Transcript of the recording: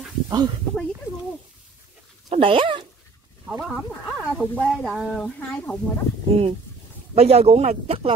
Ừ. Cá phi với cá rô. Nó đẻ. Họ có hổm thả thùng B là 2 thùng rồi đó. Ừ. Bây giờ ruộng này chắc là.